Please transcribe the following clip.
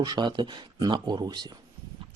Рушати на урусів.